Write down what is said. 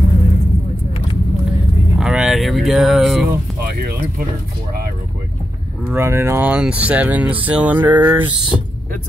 All right, here we go. Oh, here, let me put her in 4 high real quick. Running on 7 cylinders. It's